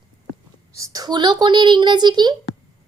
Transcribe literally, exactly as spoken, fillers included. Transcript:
স্থূলকোণের ইংরেজি কি?